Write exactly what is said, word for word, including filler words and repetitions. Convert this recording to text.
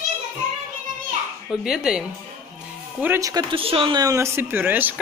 Обедаем. Курочка тушеная у нас и пюрешка.